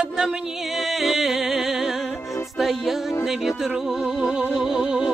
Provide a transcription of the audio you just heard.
Мне стоять на ветру.